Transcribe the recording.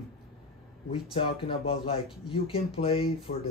We talking about like you can play for the